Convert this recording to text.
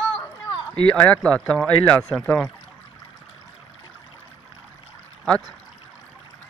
İyi, ayakla at, tamam. Elle at sen, tamam. At.